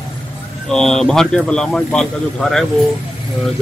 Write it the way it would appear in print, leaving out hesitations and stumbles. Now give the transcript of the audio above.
बाहर के अल्लामा इकबाल का जो घर है वो।